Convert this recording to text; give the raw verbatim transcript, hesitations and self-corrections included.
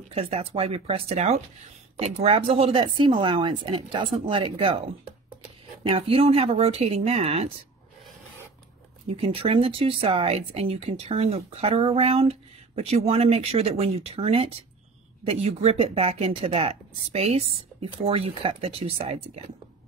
Because that's why we pressed it out. It grabs a hold of that seam allowance and it doesn't let it go. Now, if you don't have a rotating mat, you can trim the two sides and you can turn the cutter around, but you want to make sure that when you turn it, that you grip it back into that space before you cut the two sides again.